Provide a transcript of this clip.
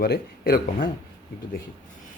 পারে, এরকম। হ্যাঁ, একটু দেখি।